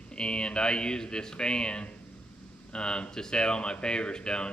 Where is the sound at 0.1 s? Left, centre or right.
Left.